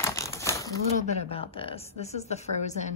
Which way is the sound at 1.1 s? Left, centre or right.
Centre.